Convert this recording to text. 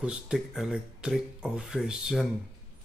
Acoustic Electric Ovation.